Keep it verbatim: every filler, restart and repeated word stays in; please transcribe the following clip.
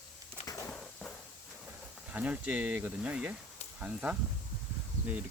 단열재거든요, 이게 반사. 네, 이렇게.